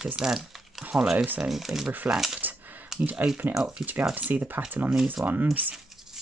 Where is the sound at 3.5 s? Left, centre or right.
Centre.